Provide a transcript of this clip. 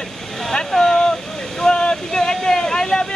Satu, dua, tiga, AJ, I love you.